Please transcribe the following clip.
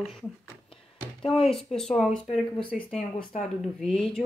Então é isso, pessoal. Espero que vocês tenham gostado do vídeo.